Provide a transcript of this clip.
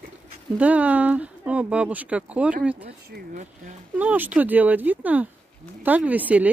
Да, о, бабушка кормит. Вот живет, да. Ну, а что делать? Видно, так веселее.